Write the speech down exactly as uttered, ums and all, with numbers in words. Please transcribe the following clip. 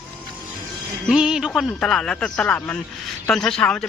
นี่ทุกคนถึงตลาดแล้วแต่ตลาดมันตอนเช้าๆมันจะ